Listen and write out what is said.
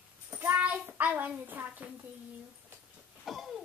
Guys, I wanted to talk to you.